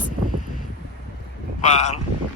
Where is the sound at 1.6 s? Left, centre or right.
Left.